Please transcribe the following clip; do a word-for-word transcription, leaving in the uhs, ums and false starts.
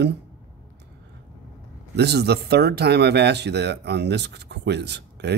This is the third time I've asked you that on this quiz, okay?